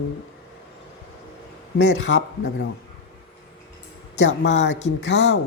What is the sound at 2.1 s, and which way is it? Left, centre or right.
Speech, left.